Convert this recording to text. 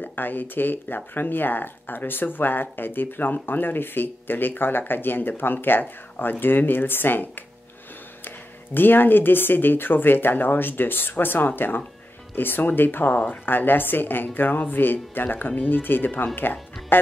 A été la première à recevoir un diplôme honorifique de l'École acadienne de Pomquet en 2005. Diane est décédée trop vite à l'âge de 60 ans et son départ a laissé un grand vide dans la communauté de Pomquet.